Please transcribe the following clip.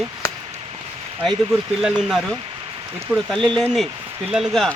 5 పిల్లలు ఉన్నారు. ఇప్పుడు తల్లి లేని పిల్లలుగా.